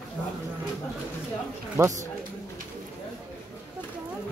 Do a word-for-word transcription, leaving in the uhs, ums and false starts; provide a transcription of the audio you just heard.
بس.